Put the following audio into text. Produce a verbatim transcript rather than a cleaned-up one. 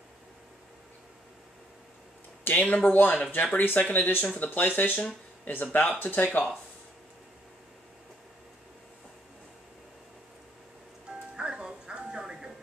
Game number one of Jeopardy second Edition for the PlayStation is about to take off. Hi folks, I'm Johnny Gilbert.